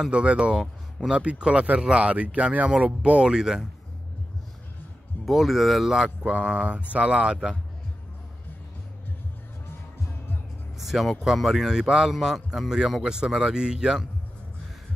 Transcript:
Vedo una piccola Ferrari, chiamiamolo bolide, bolide dell'acqua salata. Siamo qua a Marina di Palma, ammiriamo questa meraviglia.